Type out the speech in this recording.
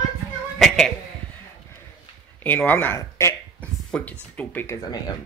You know, I'm not freaking stupid because I mean,